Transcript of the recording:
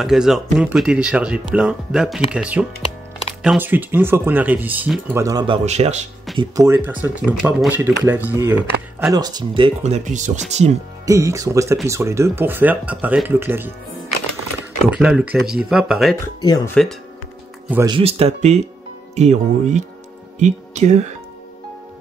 Magasin où on peut télécharger plein d'applications. Et ensuite, une fois qu'on arrive ici, on va dans la barre recherche. Et pour les personnes qui n'ont pas branché de clavier à leur Steam Deck, on appuie sur Steam et X, on reste appuyé sur les deux pour faire apparaître le clavier. Donc là, le clavier va apparaître et en fait, on va juste taper Heroic.